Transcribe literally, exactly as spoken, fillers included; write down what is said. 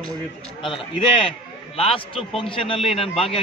ಅದಲ್ಲ, ಇದೇ last function ಅಲ್ಲಿ ನಾನು ಭಾಗಿಯಾಗಿ.